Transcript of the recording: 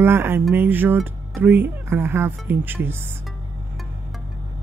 I measured 3.5 inches.